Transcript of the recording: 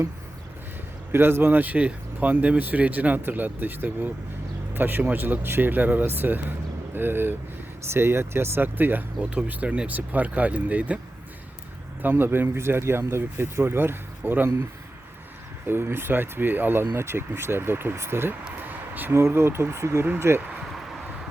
Biraz bana pandemi sürecini hatırlattı işte bu taşımacılık, şehirler arası seyahat yasaktı ya, otobüslerin hepsi park halindeydi. Tam da benim güzergahımda bir petrol var. Oranın müsait bir alanına çekmişlerdi otobüsleri. Şimdi orada otobüsü görünce